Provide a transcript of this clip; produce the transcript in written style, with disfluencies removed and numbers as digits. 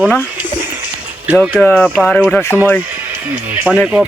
না। যাই হোক, পাহাড়ে ওঠার সময় অনেক।